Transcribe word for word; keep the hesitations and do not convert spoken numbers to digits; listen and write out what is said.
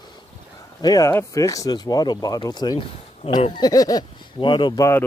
Yeah, I fixed this water bottle thing. Or water bottle.